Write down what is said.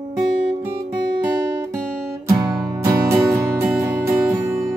(no speech)